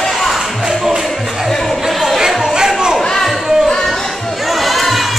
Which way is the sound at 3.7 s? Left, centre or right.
Centre.